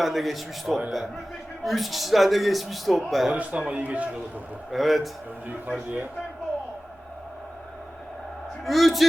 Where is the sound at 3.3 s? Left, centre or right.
Right.